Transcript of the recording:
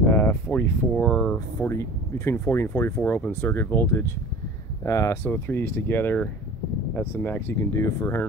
44, 40, between 40 and 44 open circuit voltage. So three of these together, that's the max you can do for